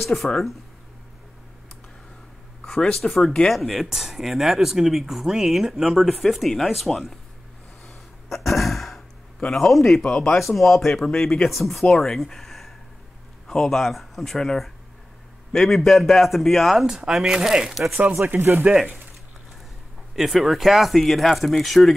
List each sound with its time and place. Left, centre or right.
0.0 s speech: centre
2.6 s speech: centre
7.8 s gasp: centre
9.5 s speech: centre
16.8 s speech: centre
18.2 s speech: right
18.6 s speech: centre
20.2 s speech: centre